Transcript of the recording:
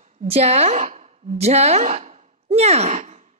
ജ, ഝ, ഞ.